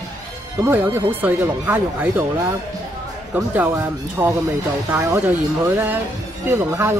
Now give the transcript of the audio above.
咁佢有啲好碎嘅龍蝦肉喺度啦，咁就唔錯嘅味道，但係我就嫌佢咧啲龍蝦肉。